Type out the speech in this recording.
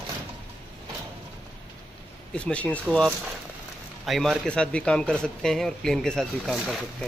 इस मशीन्स को आप IMR के साथ भी काम कर सकते हैं और प्लेन के साथ भी काम कर सकते हैं।